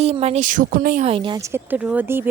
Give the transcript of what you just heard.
মানে শুকনোই হয়নি, আজকে তো রোদই।